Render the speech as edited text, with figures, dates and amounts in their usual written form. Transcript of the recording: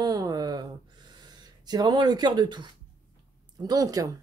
C'est vraiment le cœur de tout. Donc,